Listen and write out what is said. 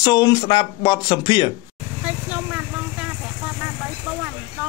សូមស្ដាប់បទសម្ភាសន៍។ ហើយខ្ញុំបានបង់ការប្រាក់គាត់បាន3000ដល់។